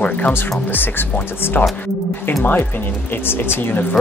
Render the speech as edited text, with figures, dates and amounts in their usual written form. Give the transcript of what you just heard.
Where it comes from, the six-pointed star. In my opinion, it's a universal.